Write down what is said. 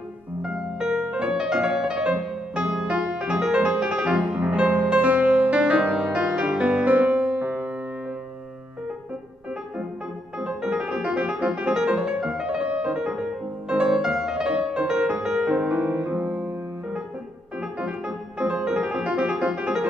(no speech)